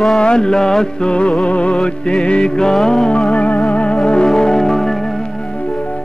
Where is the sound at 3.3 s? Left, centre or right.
Left; by 4.8 s centre.